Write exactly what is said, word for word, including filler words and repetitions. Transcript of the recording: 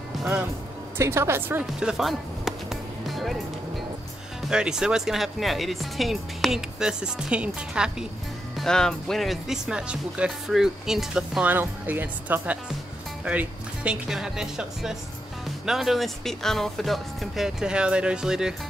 Um, Team Top Hats through to the final. Alrighty. Alrighty, so what's gonna happen now? It is Team Pink versus Team Cappy. Um, winner of this match will go through into the final against Top Hats. Alrighty, Pink are gonna have their shots first. No, I'm doing this a bit unorthodox compared to how they usually do.